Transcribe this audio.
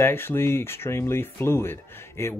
Actually extremely fluid. It